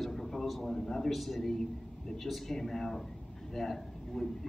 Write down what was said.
A proposal in another city that just came out that would